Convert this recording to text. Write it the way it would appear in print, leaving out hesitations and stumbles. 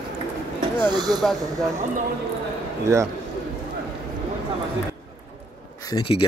Èèyàn lè gbé bàtàn dání. Yeah. Thank you guys.